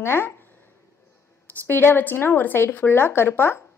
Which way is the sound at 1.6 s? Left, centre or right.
Left.